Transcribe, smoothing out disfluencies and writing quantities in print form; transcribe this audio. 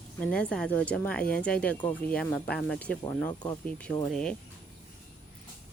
မနက်စာဆိုကျမအရမ်းကြိုက်တဲ့ကော်ဖီကမပါမဖြစ်ပေါ့နော်။ကော်ဖီဖျော်တယ်။